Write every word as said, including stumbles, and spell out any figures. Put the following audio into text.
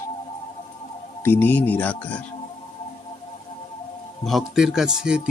তিনি নিরাকার। ভক্তের কাছে।